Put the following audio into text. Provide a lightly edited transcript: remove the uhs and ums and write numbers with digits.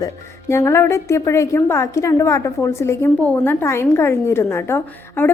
ഞങ്ങളവിടെ എത്തിയപ്പോഴേക്കും ബാക്കി രണ്ട് വാട്ടർഫോൾസിലേക്കും പോകുന്ന ടൈം കഴിഞ്ഞിരുന്നു കേട്ടോ. അവിടെ.